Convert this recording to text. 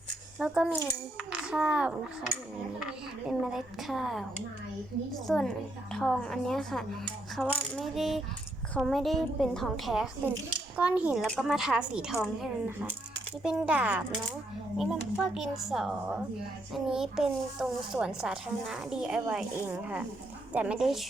แล้วก็มีข้าวนะคะอยู่ในนี้เป็นเมล็ดข้าว ส่วนทองอันเนี้ยค่ะ เขาว่าไม่ได้เขาไม่ได้เป็นทองแท้เป็นก้อนหินแล้วก็มาทาสีทองแค่นั้นนะคะ นี่เป็นดาบเนาะนี่เป็นพวกดินสอ อันนี้เป็นตรงสวนสาธารณะ DIY เองค่ะ แต่ไม่ได้